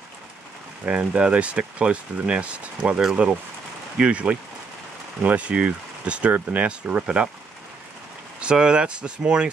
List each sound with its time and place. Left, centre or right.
0.8 s speech: right
4.0 s speech: right
8.4 s speech: centre